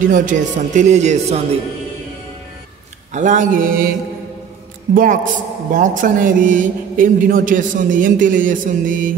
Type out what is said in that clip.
Denote చేస్తుంది, తెలియజేస్తుంది. అలాగే బాక్స్ అనేది ఏం డినోట్ చేస్తుంది, ఏం తెలియజేస్తుంది?